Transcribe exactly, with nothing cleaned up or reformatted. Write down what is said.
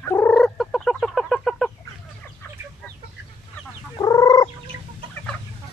(no speech)